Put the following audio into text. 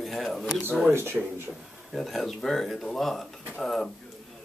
We have. It's always changing. It has varied a lot.